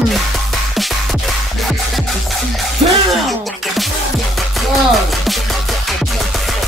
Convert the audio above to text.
Damn! God.